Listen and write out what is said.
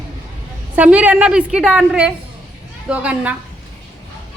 समीर, यांना बिस्किट आण रे दोघांना.